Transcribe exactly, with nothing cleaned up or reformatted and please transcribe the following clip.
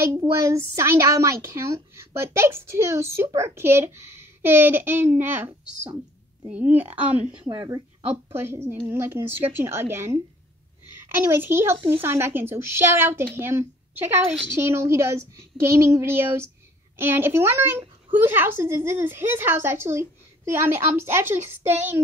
Was signed out of my account, but thanks to Super Kid N F something, um, whatever. I'll put his name in the link in the description again. Anyways, he helped me sign back in, so shout out to him. Check out his channel. He does gaming videos. And if you're wondering whose house is this, this is his house actually. See, I'm, I'm actually staying.